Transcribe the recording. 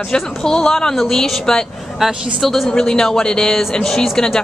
She doesn't pull a lot on the leash, but she still doesn't really know what it is, and she's going to